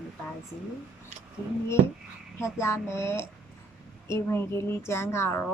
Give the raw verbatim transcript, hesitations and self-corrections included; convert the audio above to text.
ပါစေ။ဒီနေ့ဖတ်ပြမယ့်ဧဝံဂေလိကျမ်းကတော့။